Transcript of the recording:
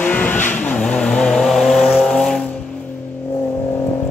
(no speech)